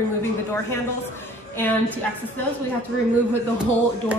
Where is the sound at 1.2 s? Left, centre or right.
Centre.